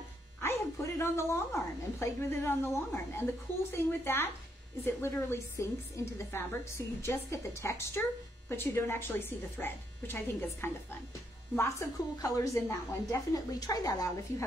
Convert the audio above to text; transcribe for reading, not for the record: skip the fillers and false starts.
I have put it on the long arm and played with it on the long arm. And the cool thing with that is it literally sinks into the fabric, so you just get the texture, but you don't actually see the thread, which I think is kind of fun. Lots of cool colors in that one. Definitely try that out if you have.